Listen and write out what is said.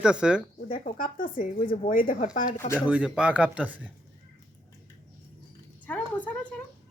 আছে। ও দেখো কাঁপতাছে, ওই যে ভয়ে দেখো পা। দেখো, ওই যে পা কাঁপতাছে। ছাড়ো ছাড়ো ছাড়ো।